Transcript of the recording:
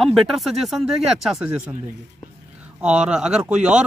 हम better suggestion देंगे, अच्छा सजेशन देंगे। और अगर कोई और।